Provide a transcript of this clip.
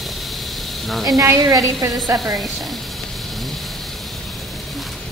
And now you're ready for the separation.